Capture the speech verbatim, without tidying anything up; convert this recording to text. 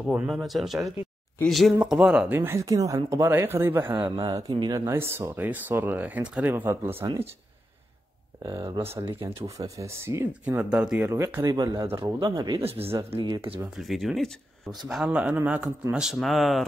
الماء مثلا شي حاجة، كيجي المقبرة ديما، حيت كاينه واحد المقبرة هي قريبه، ما كاين بيناتنا غير السور، غير السور، حيت قريبه في هاد البلاصة نيت، البلاصة اللي كان توفى فيها السيد، كاينه الدار ديالو هي قريبه لهاد الروضة، ما بعيداش بزاف اللي كتبان في الفيديو نيت. وسبحان الله أنا مع كنت مع مع.